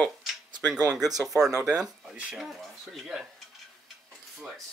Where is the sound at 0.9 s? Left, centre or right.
Centre.